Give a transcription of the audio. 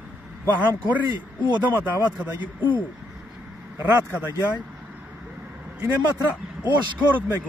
Ба ҳамкорӣ ӯ одама даъват кардагӣ, ӯ рад кардагиай. Ине матра ошкорот мегӯ.